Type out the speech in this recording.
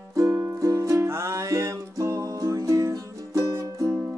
I am for you.